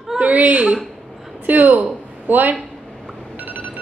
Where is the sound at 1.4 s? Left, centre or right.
Right.